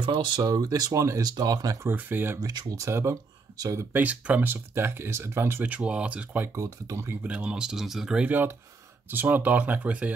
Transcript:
So this one is Dark Necrofear Ritual Turbo. So the basic premise of the deck is Advanced Ritual Art is quite good for dumping vanilla monsters into the graveyard. So summon out Dark Necrofear